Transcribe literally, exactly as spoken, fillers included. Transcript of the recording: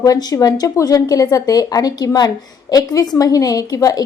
भगवान शिवांचे पूजन केले जाते आणि किमान एकवीस महिने किंवा.